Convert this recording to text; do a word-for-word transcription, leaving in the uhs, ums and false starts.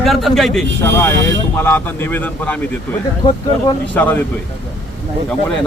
करतात काय ते? इशारा आहे तुम्हाला, आता निवेदन पण आम्ही देतोय, इशारा देतोय. त्यामुळे.